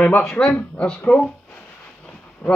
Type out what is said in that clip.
Very much, Glenn. That's cool.